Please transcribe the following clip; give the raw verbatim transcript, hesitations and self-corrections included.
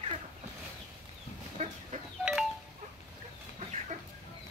(no speech)